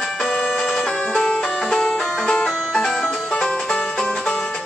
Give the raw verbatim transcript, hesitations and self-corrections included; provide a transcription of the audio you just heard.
(no speech)